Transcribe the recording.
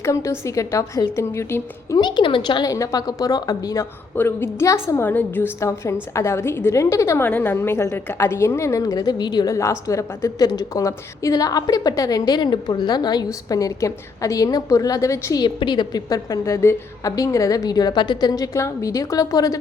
Welcome to Secret of Health and Beauty. இன்றைக்கி நம்ம channel என்ன பார்க்க போகிறோம் அப்படின்னா ஒரு வித்தியாசமான ஜூஸ் தான் ஃப்ரெண்ட்ஸ். அதாவது இது ரெண்டு விதமான நன்மைகள் இருக்குது. அது என்னென்னங்கிறது வீடியோவில் லாஸ்ட் வரை பார்த்து தெரிஞ்சுக்கோங்க. இதில் அப்படிப்பட்ட ரெண்டே ரெண்டு பொருள் தான் நான் யூஸ் பண்ணியிருக்கேன். அது என்ன பொருள், அதை வச்சு எப்படி இதை ப்ரிப்பேர் பண்ணுறது அப்படிங்கிறத வீடியோவில் பார்த்து தெரிஞ்சுக்கலாம். வீடியோக்குள்ளே போகிறதுக்கு